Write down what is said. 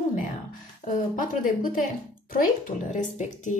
Lumea. 4 de bâte, proiectul respectiv.